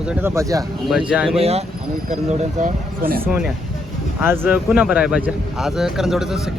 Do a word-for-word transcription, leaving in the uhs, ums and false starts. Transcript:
बजा. बजा आणि- आणि करंजवड्यांचा सोन्या. सोन्या. आज कुणा बरं आहे बाजा? आज करंजवड्याचा.